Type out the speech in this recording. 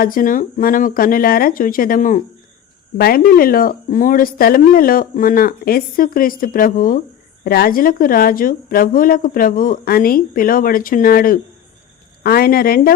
రాజును మనము కనులారా చూచెదము. బైబిలులో 3 స్థలములలో మన యేసుక్రీస్తు ప్రభువు రాజులకు రాజు, ప్రభువులకు ప్రభు అని పిలువబడుచున్నాడు. ఆయన రెండవ